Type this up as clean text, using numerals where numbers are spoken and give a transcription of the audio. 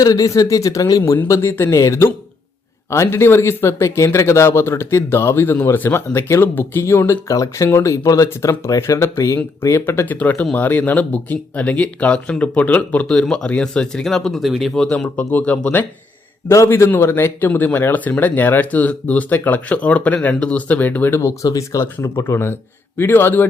റിലീസിനെത്തിയ ചിത്രങ്ങളിൽ മുൻപന്തിയിൽ തന്നെയായിരുന്നു ആന്റണി വർഗീസ് പെപ്പെ കേന്ദ്ര കഥാപാത്രത്തെത്തിയ ദാവീദ് എന്ന് പറയുന്ന സിനിമ. എന്തൊക്കെയാണ് ബുക്കിംഗ് കൊണ്ട് കളക്ഷൻ കൊണ്ട് ഇപ്പോൾ ചിത്രം പ്രേക്ഷകരുടെ പ്രിയപ്പെട്ട ചിത്രമായിട്ട് മാറിയെന്നാണ് ബുക്കിംഗ് അല്ലെങ്കിൽ കളക്ഷൻ റിപ്പോർട്ടുകൾ പുറത്തു വരുമ്പോൾ അറിയാൻ സാധിച്ചിരിക്കുന്നത്. അപ്പോൾ ഇന്നത്തെ വീഡിയോ ഭാഗത്ത് നമ്മൾ പങ്കുവെക്കാൻ പോകുന്ന ദാവീദ് എന്ന് പറയുന്ന ഏറ്റവും പുതിയ മലയാള സിനിമയുടെ ഞായറാഴ്ച ദിവസത്തെ കളക്ഷൻ, അതോടൊപ്പം തന്നെ 2 ദിവസത്തെ world wide box office collection റിപ്പോർട്ടുമാണ്. Video ആദ്യമായിട്ട്.